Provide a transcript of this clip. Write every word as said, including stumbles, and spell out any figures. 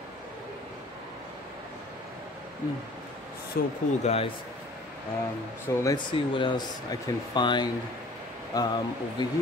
Mm, so cool, guys. Um, so let's see what else I can find um, over here.